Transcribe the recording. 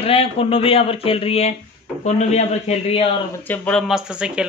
रहे हैं, कुन्नू भी यहाँ पर खेल रही है, कुन्नू भी यहाँ पर खेल रही है और बच्चे बड़ा मस्त से खेल।